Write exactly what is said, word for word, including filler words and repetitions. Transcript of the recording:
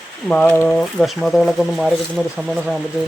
വിഷമതകളൊക്കെ ഒന്ന് മാറി കിട്ടുന്ന ഒരു സമയമാണ് സാമ്പത്തിക.